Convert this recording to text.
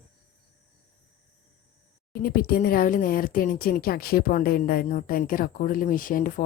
പിന്നെ പിറ്റേന്ന് രാവിലെ നേരത്തെ എണീച്ച് എനിക്ക് അക്ഷയ പോകേണ്ടതുണ്ടായിരുന്നു കേട്ടോ. എനിക്ക് റെക്കോർഡിൽ മിഷേന്റെ.